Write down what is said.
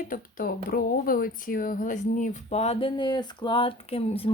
Тобто брови, оці глазні впадини, складки.